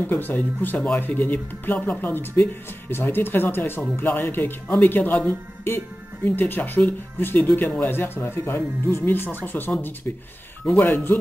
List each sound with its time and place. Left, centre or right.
0.0 s speech: left